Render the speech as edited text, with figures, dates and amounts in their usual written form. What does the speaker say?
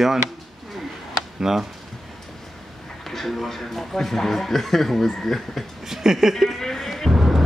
No. What's good?